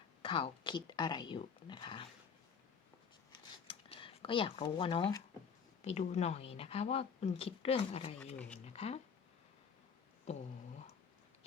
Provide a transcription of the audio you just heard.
เขาคิดอะไรอยู่นะคะ ก็อยากรู้อะเนาะ ไปดูหน่อยนะคะว่าคุณคิดเรื่องอะไรอยู่นะคะ โอ้